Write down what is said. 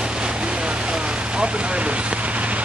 Yeah, Oppenheimer's.